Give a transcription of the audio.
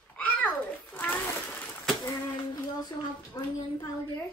Ow! And we also have onion powder.